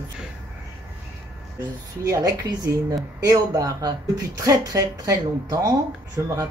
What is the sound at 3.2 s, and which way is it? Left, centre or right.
Speech, right.